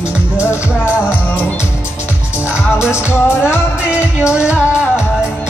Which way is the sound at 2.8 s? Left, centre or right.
Left.